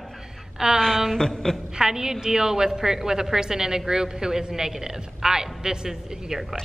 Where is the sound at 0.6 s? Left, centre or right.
Right.